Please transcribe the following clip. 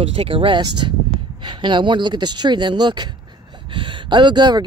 To take a rest, and I wanted to look at this tree, then look, I look over.